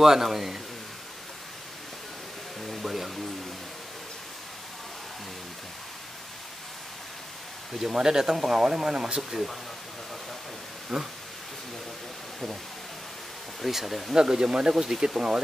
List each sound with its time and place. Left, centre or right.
0.0 s speech: centre
2.7 s speech: centre
7.9 s speech: right
10.9 s speech: centre
13.7 s speech: centre
14.1 s speech: right